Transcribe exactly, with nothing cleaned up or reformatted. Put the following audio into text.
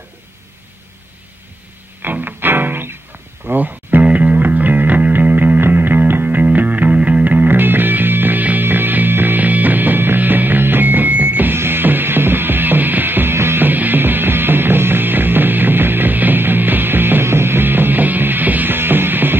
No.